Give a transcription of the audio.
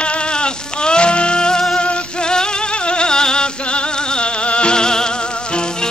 Αχ, αχ, αχ.